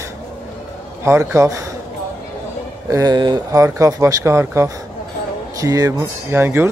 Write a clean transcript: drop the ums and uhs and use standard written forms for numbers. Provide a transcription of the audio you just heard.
Harkov, Harkov, başka Harkov, Kiev, yani gördün.